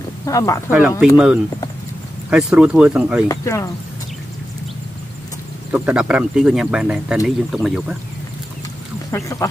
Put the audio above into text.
អត់បាក់ធ្វើ ហើយឡើង20000ហើយស្រួលធ្វើទាំងអី ចា ទុកតែ15នាទីក៏ញ៉ាំបានដែរតែនេះយើងទុកមួយយប់ណា។ ហើយទុក។